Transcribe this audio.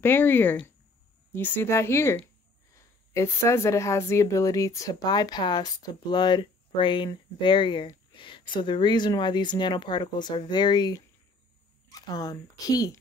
Barrier. You see that here. It says that it has the ability to bypass the blood-brain barrier. So the reason why these nanoparticles are very key.